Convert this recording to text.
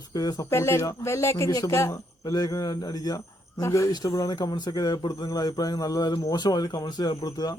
Support ചെയ്യുക. Bell icon ഞെക്കുക. Bell icon അടിക്കുക. നിങ്ങൾക്ക് ഇഷ്ടപ്പെടുകയാണെങ്കിൽ കമന്റ്സ് ഒക്കെ രേഖപ്പെടുത്തുക. നിങ്ങളുടെ അഭിപ്രായം നല്ലതായാലും മോശമായാലും കമന്റ്സ് രേഖപ്പെടുത്തുക.